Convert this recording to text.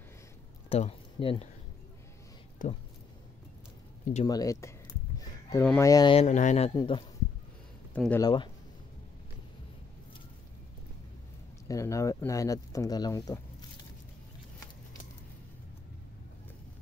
Ito, yan. Ito. Medyo maliit. Pero mamaya na yan, unahin natin to. Itong dalawa. Yan, unahin natin itong dalawang to.